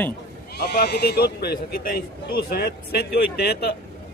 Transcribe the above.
Rapaz, aqui tem todo preço. Aqui tem 200, 180.